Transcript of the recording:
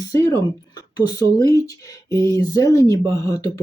Сиром, посолить, і зелені багато.